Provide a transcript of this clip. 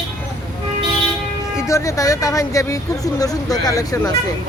ঈদর যেটা যেটা পাঞ্জাবি খুব সুন্দর সুন্দর কালেকশন আছে।